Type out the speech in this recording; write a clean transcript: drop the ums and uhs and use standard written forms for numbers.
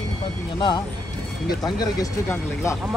பார்த்தீங்கன்னா இங்கே தங்குற கெஸ்ட் இருக்காங்க இல்லைங்களா?